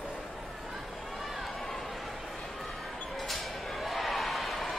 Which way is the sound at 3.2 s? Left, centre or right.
Centre.